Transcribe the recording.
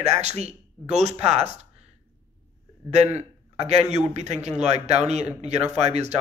It actually goes past, then again you would be thinking like down, 5 years down.